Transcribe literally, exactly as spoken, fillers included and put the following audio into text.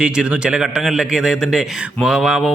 സംശയിച്ചിരുന്നു. ചില ഘട്ടങ്ങളിലൊക്കെ അദ്ദേഹത്തിന്റെ മുഖഭാവവും.